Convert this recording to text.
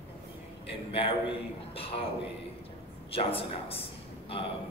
And Mary Polly Johnson House.